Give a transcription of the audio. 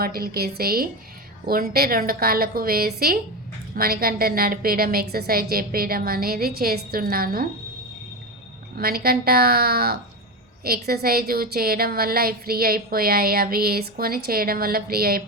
బాటిల్కి వేసేయి. ఉంటే రెండు కాళ్ళకు వేసి మణికంఠ నడిపించడం, ఎక్సర్సైజ్ చేపించడం అనేది చేస్తున్నాను. మణికంఠ ఎక్సర్సైజు చేయడం వల్ల అవి ఫ్రీ అయిపోయాయి. అవి వేసుకొని చేయడం వల్ల ఫ్రీ అయిపోయాయి.